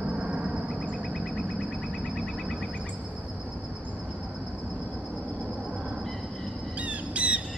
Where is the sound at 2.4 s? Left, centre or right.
Centre.